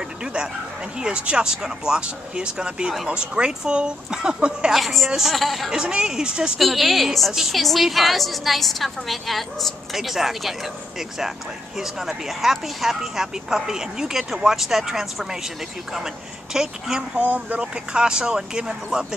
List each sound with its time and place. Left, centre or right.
0.2 s a sound: centre
0.9 s speech: centre
4.7 s a woman's voice: centre
5.7 s speech: centre
6.6 s a woman's voice: centre
16.5 s speech: centre
17.2 s speech: right